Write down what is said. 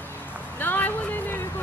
No, I want to know.